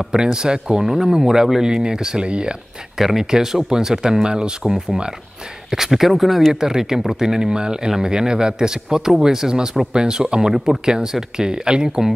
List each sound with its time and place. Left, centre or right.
0.0 s speech: centre
3.0 s speech: centre
5.7 s speech: centre